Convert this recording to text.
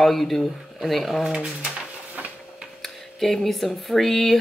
All you do. And they gave me some free